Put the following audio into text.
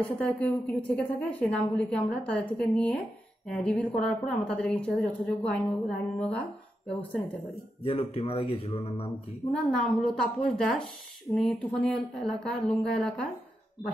সাথে কেউ কিছু থেকে থাকে, সেই নামগুলিকে আমরা তাদের থেকে নিয়ে রিভিল করার পর আমরা তাদের এগেইনস্টে যথাযোগ্য আইনানুগ ব্যবস্থা নিতে পারি। যে লোকটি মারা গিয়েছিল ওনার নাম কি? ওনার নাম হলো তাপস দাস। উনি তুফানি এলাকার, লুঙ্গা এলাকার।